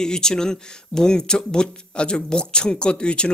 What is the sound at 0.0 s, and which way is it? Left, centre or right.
Speech, centre.